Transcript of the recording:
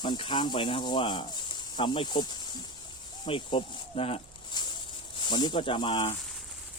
มันค้างไปนะครับเพราะว่าทำไม่ครบ ไม่ครบนะฮะ วันนี้ก็จะมา